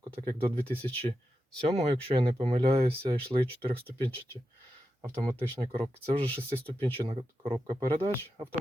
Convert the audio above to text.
Так як до 2007, якщо я не помиляюся, йшли чотирьохступінчаті автоматичні коробки. Це вже шестиступінчана коробка передач.